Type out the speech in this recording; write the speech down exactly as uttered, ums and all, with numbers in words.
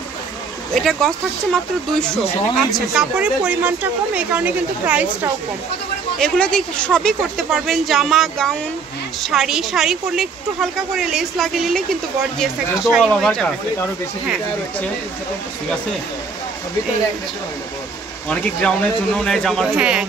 এটা গজ থাকছে মাত্র দুইশো। আচ্ছা, কাপড়ের পরিমাণটা কম, এই কারণে কিন্তু প্রাইসটাও কম। এগুলো দিয়ে সবই করতে পারবেন, জামা, গাউন, শাড়ি। শাড়ি করলে একটু হালকা করে লেস লাগিয়ে নিলে কিন্তু গর্জিয়াস একটা শাড়ি হয়ে যাবে। এটা আরো বেশি হ্যাঁ। দিচ্ছে, ঠিক আছে। অনেকে গ্রাউন্ডের জন্য নেয়, জামার জন্য। হ্যাঁ।